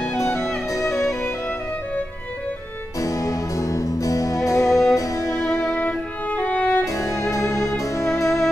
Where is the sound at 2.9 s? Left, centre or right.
Left.